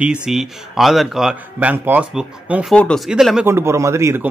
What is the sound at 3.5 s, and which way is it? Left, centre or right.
Speech, right.